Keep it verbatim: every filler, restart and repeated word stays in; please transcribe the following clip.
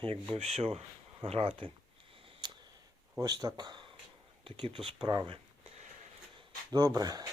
Якби все грати. Ось так, такі то справи. Добре.